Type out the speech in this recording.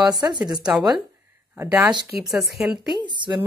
Ourselves, it is towel. Dash keeps us healthy. Swimming.